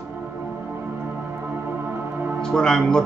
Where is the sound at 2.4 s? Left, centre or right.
Centre.